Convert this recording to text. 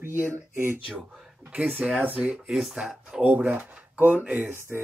Bien hecho que se hace esta obra con